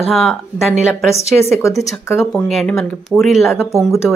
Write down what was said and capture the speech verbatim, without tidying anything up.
అలా దాన్ని ఇలా ప్రెస్ చేసే కొద్దీ చక్కగా పొంగాయండి, మనకి పూరీలాగా పొంగుతూ.